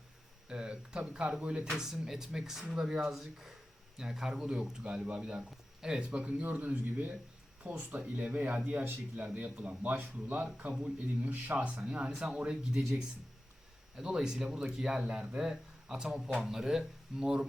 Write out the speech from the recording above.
Tabii kargo ile teslim etme kısmı da birazcık, yani kargo da yoktu galiba, bir dakika. Evet, bakın gördüğünüz gibi posta ile veya diğer şekillerde yapılan başvurular kabul edilmiyor şahsen. Yani sen oraya gideceksin. Dolayısıyla buradaki yerlerde atama puanları normal.